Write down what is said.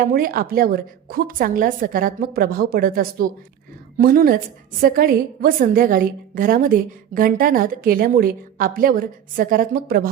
त्यामुळे आपल्यावर खूप चांगला सकारात्मक प्रभाव पडत असतो. म्हणूनच सकाळी व संध्याकाळी घरामध्ये घंटानाद केल्यामुळे आपल्यावर सकारात्मक प्रभाव.